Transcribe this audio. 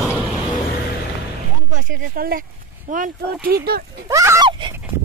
One, two, three, go.